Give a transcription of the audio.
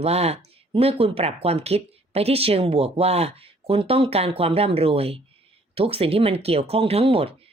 ว่าเมื่อคุณปรับความคิดไปที่เชิงบวกว่าคุณต้องการความร่ำรวย ทุกสิ่งที่มันเกี่ยวข้องทั้งหมด